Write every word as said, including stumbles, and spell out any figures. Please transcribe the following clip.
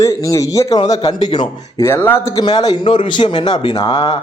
நீங்கள் இயக்கணும் தான் கண்டிக்கணும். இது எல்லாத்துக்கும் மேலே இன்னொரு விஷயம் என்ன அப்படின்னா,